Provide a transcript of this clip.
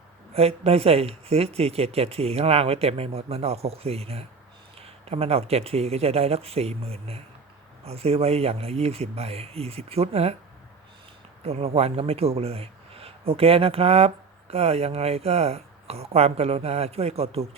เอ้ยไม่ใช่ซื้อ4774ข้างล่างไว้เต็มไปหมดมันออก64นะ ถ้ามันออก74ก็จะได้สัก40,000นะ พอซื้อไว้อย่างละ20ใบ20ชุดนะ ตรงรางวัลก็ไม่ถูกเลย โอเคนะครับ ก็ยังไงก็ขอความกรุณาช่วยกดถูก